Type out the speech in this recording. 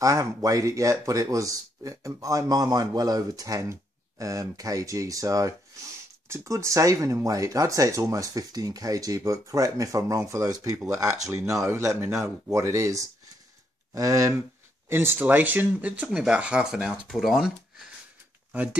I haven't weighed it yet, but it was, in my mind, well over 10 kg. So it's a good saving in weight. I'd say it's almost 15 kg, but correct me if I'm wrong for those people that actually know. Let me know what it is. Installation, it took me about half an hour to put on. I